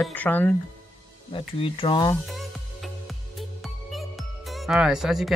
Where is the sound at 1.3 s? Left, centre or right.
Left.